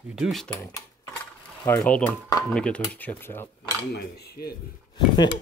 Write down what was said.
You do stink. All right, hold on. Let me get those chips out. I might have shit.